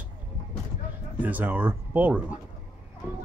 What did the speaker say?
Is our ballroom.